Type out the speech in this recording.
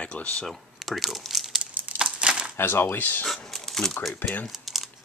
Necklace, so pretty cool. As always, Loot Crate pen.